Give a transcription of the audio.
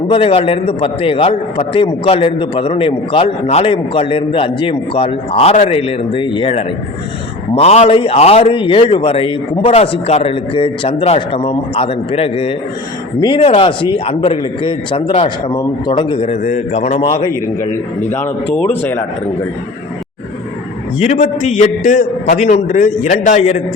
9:15லேருந்து 10:15, 10:45லேருந்து 11:45, 4:45லேருந்து 5:45, 6:30லேருந்து 7:30. மாலை 6-7 வரை கும்பராசிக்காரர்களுக்கு சந்திராஷ்டமம். அதன் பிறகு மீனராசி அன்பர்களுக்கு சந்திராஷ்டமம் தொடங்குகிறது. கவனமாக இருங்கள், நிதானத்தோடு செயலாற்றுங்கள். 28/11/2000.